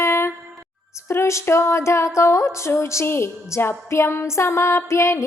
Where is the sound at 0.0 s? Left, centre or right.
Left.